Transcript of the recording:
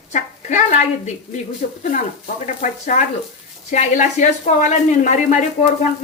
చక్కగా లాగిద్ది. మీకు చెప్తున్నాను, 1-10 సార్లు ఇలా చేసుకోవాలని నేను మరీ మరీ కోరుకుంటున్నాను.